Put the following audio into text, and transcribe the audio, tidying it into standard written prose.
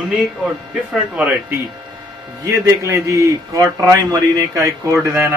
Unique और different variety. ये देख लें जी, कॉटराई मरीने का एक और डिजाइन।